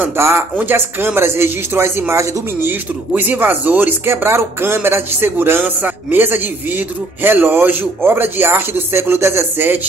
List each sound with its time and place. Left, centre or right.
0.0 s speech: right
2.7 s speech: right